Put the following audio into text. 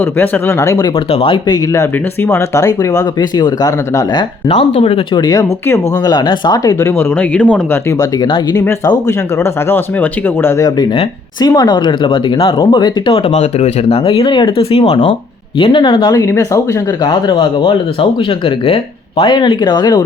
அவர் பேசுறதுல நடைமுறைப்படுத்த வாய்ப்பே இல்லை அப்படின்னு சீமான தரைக்குறைவாக பேசிய ஒரு காரணத்தினால நாம் தமிழர் கட்சியுடைய முக்கிய முகங்களான சாட்டை துரைமுருகனும் இடும்பாவனம் கார்த்தியும் பார்த்தீங்கன்னா இனிமே சவுக்கு சங்கரோட சகவாசமே வச்சுக்க கூடாது அப்படின்னு சீமான் அவர்களிடத்துல பார்த்தீங்கன்னா ரொம்பவே திட்டவட்டமாக தெரிவிச்சிருந்தாங்க. இதனை அடுத்து சீமானும் என்ன நடந்தாலும் இனிமே சவுக்கு சங்கருக்கு ஆதரவாகவோ அல்லது சவுக்கு சங்கருக்கு பயனளிக்கிற வகையில் ஒரு